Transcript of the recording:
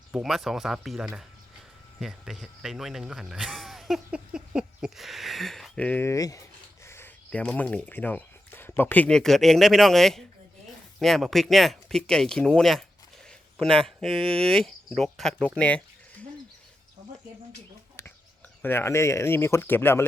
ปลูกมา2-3 ปีแล้วนะ เนี่ยได้หน่วยหนึ่งก็หันนะ เอ้ย เดี๋ยวมาเมืองนี่พี่น้อง บักพริกเนี่ยเกิดเองได้อพี่น้องเอ้ย เนี่ยบักพริกเนี่ยพริกไก่ขี้หนูเนี่ย พุ่นนะเอ้ยดกคักดกแน่ เนี่ยอันนี้มีคนเก็บแล้วมัน